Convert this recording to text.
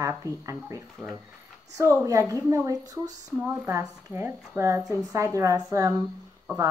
Happy and grateful. So we are giving away two small baskets, but inside there are some of our